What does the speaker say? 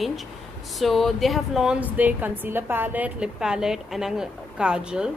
So they have launched their concealer palette, lip palette and a kajal.